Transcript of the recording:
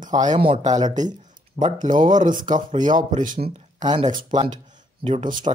Higher mortality but lower risk of reoperation and explant due to structure.